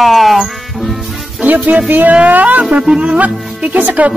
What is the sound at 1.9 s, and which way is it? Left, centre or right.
Speech, right.